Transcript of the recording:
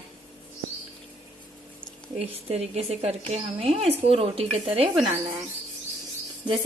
इस तरीके से करके हमें इसको रोटी के तरह बनाना है। जैसे।